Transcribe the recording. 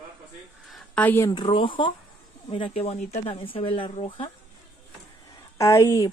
Hay en rojo. Mira qué bonita también se ve la roja. Hay